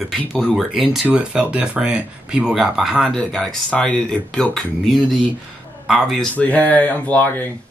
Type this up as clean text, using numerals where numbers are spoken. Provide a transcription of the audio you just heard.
The people who were into it felt different. People got behind it, got excited. It built community. Obviously, hey, I'm vlogging.